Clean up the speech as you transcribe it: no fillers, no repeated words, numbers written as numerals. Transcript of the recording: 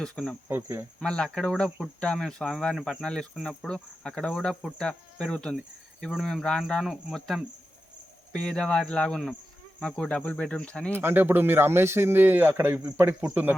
చూసుకున్నాం. ఓకే. మళ్ళీ అక్కడ కూడా పుట్ట, మేము స్వామివారిని పట్టణాలు వేసుకున్నప్పుడు అక్కడ కూడా పుట్ట పెరుగుతుంది. ఇప్పుడు మేము రాను రాను మొత్తం పేదవారిలాగా ఉన్నాం. మాకు డబుల్ బెడ్రూమ్స్ అని. అంటే ఇప్పుడు మీరు అమ్మేసింది అక్కడ ఇప్పటికి పుట్టుందా?